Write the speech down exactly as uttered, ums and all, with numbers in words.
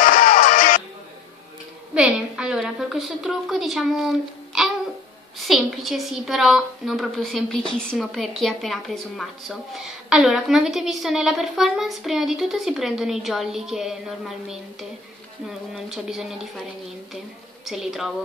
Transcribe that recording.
Bene, allora per questo trucco diciamo è un semplice, sì, però non proprio semplicissimo per chi ha appena preso un mazzo. Allora, come avete visto nella performance, prima di tutto si prendono i jolly che normalmente non, non c'è bisogno di fare niente, se li trovo.